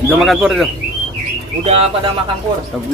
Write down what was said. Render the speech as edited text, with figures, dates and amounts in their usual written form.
Udah makan pur itu? Udah pada makan pur.